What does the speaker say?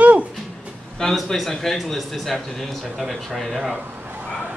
Found this place on Craigslist this afternoon, so I thought I'd try it out.